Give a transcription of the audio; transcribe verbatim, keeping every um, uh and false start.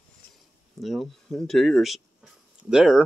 You know, interior's there.